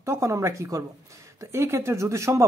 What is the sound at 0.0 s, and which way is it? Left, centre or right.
Speech, right.